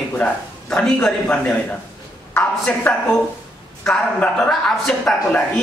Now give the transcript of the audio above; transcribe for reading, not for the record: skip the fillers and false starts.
कुरा धनी गरिब भन्ने होइन, आवश्यकताको कारणबाट र आवश्यकताको लागि।